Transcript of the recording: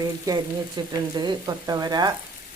അരിഞ്ഞ് വെച്ചിട്ടുണ്ട്. കൊത്തവര.